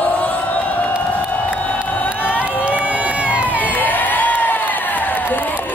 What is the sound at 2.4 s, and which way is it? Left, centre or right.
Crowd, right.